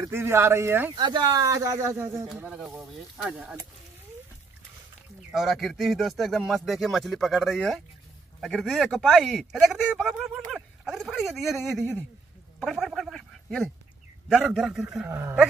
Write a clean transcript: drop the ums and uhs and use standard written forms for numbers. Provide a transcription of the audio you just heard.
आकृति भी आ रही है। आजा आजा आजा आजा आजा आजा आजा। और आकृति भी दोस्तों एकदम मस्त देखिए मछली पकड़ रही है। आकृति एक पाई, आकृति पकड़ पकड़ पकड़ पकड़, आकृति पकड़, ये पकड़ पकड़ पकड़ पकड़, ये ले, जा रख रख रख रख।